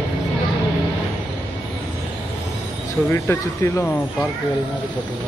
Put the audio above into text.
So வீட்டை சுற்றிலும் பார்க்குகள் மாதிரி போட்டிருக்காங்க.